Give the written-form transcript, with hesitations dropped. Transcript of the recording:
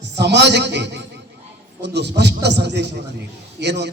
ಸಮಾಜಕ್ಕೆ ಒಂದು ಸ್ಪಷ್ಟ ಸಂದೇಶವನ್ನು ನೀಡಿ. ಏನು?